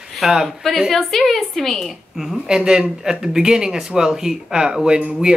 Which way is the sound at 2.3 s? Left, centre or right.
Centre.